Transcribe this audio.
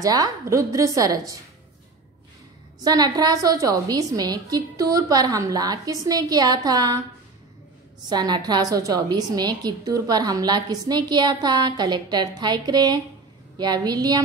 राजा रुद्र सरज। सन 1824 में कित्तूर पर हमला किसने किया था? सन 1824 में कित्तूर पर हमला किसने किया था? कलेक्टर थाइकरे या विलियम